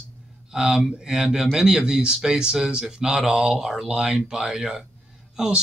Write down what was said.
And many of these spaces, if not all, are lined by